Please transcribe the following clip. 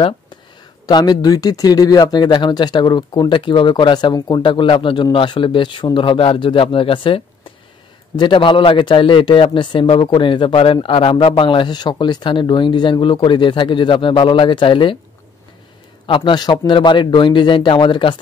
তো আমি দুইটি 3D view আপনাকে দেখানোর চেষ্টা করব, কোনটা কিভাবে করা আছে এবং কোনটা করলে আপনার জন্য আসলে বেশ সুন্দর হবে। আর যদি আপনার কাছে যেটা ভালো লাগে চাইলে এটাই আপনি সেমভাবে করে নিতে পারেন। আর আমরা বাংলাদেশের সকল স্থানে ড্রয়িং ডিজাইনগুলো করে দিয়ে থাকি। যদি আপনার ভালো লাগে চাইলে আপনার স্বপ্নের বাড়ির ড্রয়িং ডিজাইনটা আমাদের কাছ